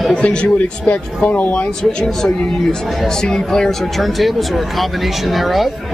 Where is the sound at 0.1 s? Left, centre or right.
Centre.